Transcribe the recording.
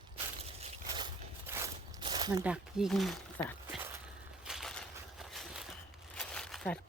มาดักยิงสัตว์ สัตว์